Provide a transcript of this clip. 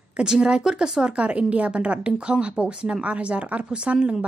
Ka jingrai kut ka sorkar India ban rat dyngkhong hapoh u snem 2025 lyngba.